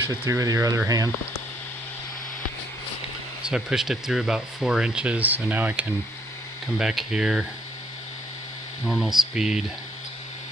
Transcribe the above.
Push it through with your other hand. So I pushed it through about 4 inches, so now I can come back here, normal speed.